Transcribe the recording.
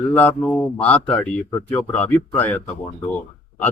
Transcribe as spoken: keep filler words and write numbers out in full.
ಎಲ್ಲಾರನ್ನೂ ಮಾತಾಡಿ, ಪ್ರತಿಯೊಬ್ಬರ ಅಭಿಪ್ರಾಯ ತಗೊಂಡು.